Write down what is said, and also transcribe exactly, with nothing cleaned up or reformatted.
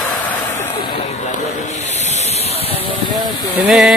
Ini.